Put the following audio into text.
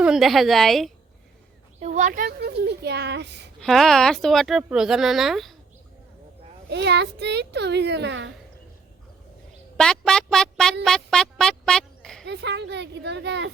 কেমন দেখা যায়? ওয়াটারপ্রুফ নাকি আঁশ? হ্যাঁ, আজ তো ওয়াটার প্রুফ, জানো না? এই আঁশটাই তো ভিজে না। পাক পাক পাক পাক পাক পাক পাক পাক। স্নান করে কি দরকার?